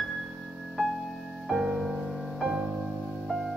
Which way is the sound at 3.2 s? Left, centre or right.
Centre.